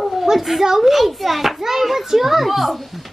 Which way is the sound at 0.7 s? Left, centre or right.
Centre.